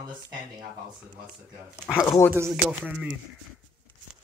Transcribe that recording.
Understanding about what's the girlfriend. What does the girlfriend mean?